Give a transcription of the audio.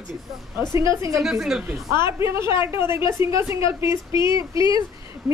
Single single piece. Single piece. আর প্রিয় দর্শক, আরেকটা কথা, এগুলো single single piece, please.